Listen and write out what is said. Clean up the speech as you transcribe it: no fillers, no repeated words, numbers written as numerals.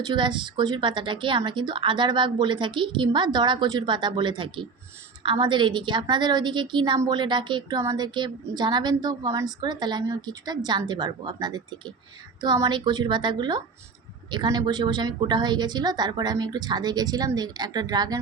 কচুর পাতাটাকে আমরা কিন্তু আদারবাগ বলে থাকি কিংবা দড়া কচুর পাতা বলে থাকি আমাদের এদিকে। আপনাদের ওইদিকে কী নাম বলে ডাকে একটু আমাদেরকে জানাবেন তো কমেন্টস করে, তাহলে আমিও কিছুটা জানতে পারবো আপনাদের থেকে। তো আমার এই কচুর পাতাগুলো এখানে বসে বসে আমি কোটা হয়ে গেছিলো। তারপরে আমি একটু ছাদে গেছিলাম, একটা ড্রাগন।